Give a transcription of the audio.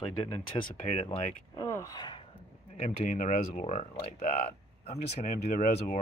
Didn't anticipate it like emptying the reservoir like that. I'm just going to empty the reservoir.